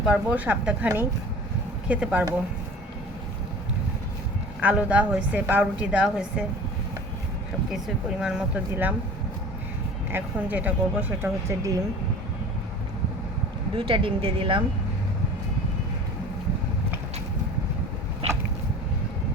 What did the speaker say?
পারবো, সপ্তাহখানিক খেতে পারবো। আলু দেওয়া হয়েছে, পাউরুটি দেওয়া হয়েছে, সব কিছুই পরিমাণ মতো দিলাম। এখন যেটা করব সেটা হচ্ছে ডিম, দুইটা ডিম দিয়ে দিলাম।